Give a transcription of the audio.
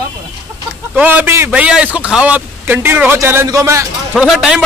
तो अभी भैया इसको खाओ, आप कंटिन्यू रहो चैलेंज को, मैं थोड़ा सा टाइम।